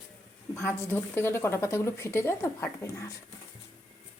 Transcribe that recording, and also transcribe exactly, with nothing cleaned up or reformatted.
ভাঁজ ধরতে গেলে কলা পাতাগুলো ফেটে যায়, তো ফাটবে না আর।